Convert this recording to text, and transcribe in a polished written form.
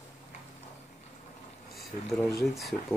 Все дрожит, все.